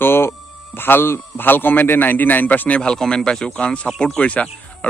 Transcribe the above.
তো ভাল ভাল কমেণ্টে 99%-এই ভাল কমেণ্ট পাইছোঁ, কাৰণ ছাপোৰ্ট কৰিছা। আৰু।